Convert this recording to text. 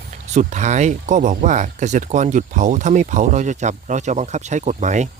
สุดท้ายก็บอกว่าเกษตรกรหยุดเผาถ้าไม่เผาเราจะจับเราจะบังคับใช้กฎหมาย